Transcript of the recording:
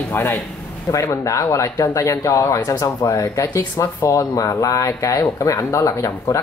Điện thoại này. Như vậy mình đã qua lại trên tay nhanh cho các bạn xem xong về cái chiếc smartphone mà like một cái máy ảnh, đó là cái dòng Kodak.